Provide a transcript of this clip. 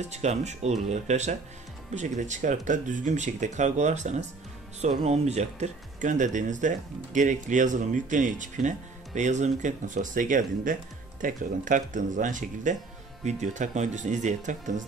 Çıkarmış oluruz arkadaşlar. Bu şekilde çıkarıp da düzgün bir şekilde kargolarsanız sorun olmayacaktır. Gönderdiğinizde gerekli yazılım yükleniyor çipine ve yazılım yüklendikten sonra size geldiğinde tekrardan taktığınızda aynı şekilde video takma videosunu izleyerek taktığınızda.